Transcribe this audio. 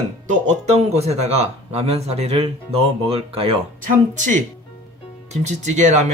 또 어떤 곳에다가 라면사리를 넣어 먹을까요? 참치, 김치찌개 라면.